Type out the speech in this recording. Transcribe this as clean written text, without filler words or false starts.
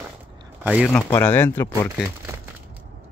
A irnos para adentro porque